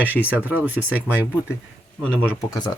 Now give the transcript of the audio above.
60 градусів, все як має бути. Ну, не можу показати.